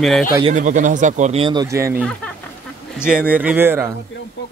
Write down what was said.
Mira, esta Jenny porque no se está corriendo, Jenny. Jenny Rivera.